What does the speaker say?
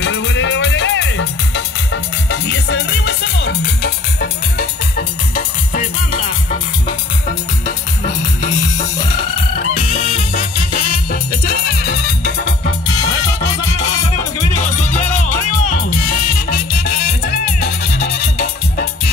Y es el ritmo y sabor de banda. ¡Échale! A ver, todos arriba, todos arriba, los que vienen con sombrero, ¡ánimo! ¡Échale!